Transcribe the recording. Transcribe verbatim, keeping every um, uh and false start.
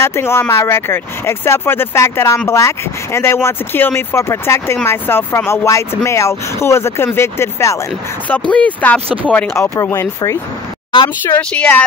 Nothing on my record except for the fact that I'm black and they want to kill me for protecting myself from a white male who is a convicted felon. So please stop supporting Oprah Winfrey. I'm sure she has.